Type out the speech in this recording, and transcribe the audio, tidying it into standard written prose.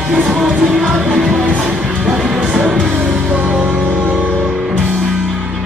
This world's an ugly place, but you're so beautiful.